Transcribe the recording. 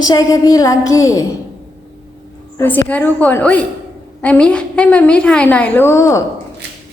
ไม่ใช่แค่พี่ลักกี้ ดูสิคะทุกคน อุ้ยมามิให้มามิถ่ายหน่อยลูก